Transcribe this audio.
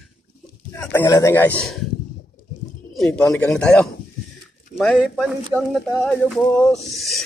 Tanggal natin guys. May panigang na tayo. May panigang na tayo, boss.